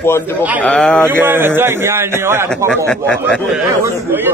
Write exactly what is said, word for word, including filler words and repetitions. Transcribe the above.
Ah, okay. Join anyị, ọ ya dịkwa kpọkpọ.